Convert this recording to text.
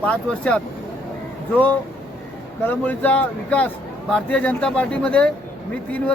5 वर्षात जो कळंबोलीचा विकास भारतीय जनता पार्टीमध्ये मी 3 वर्ष.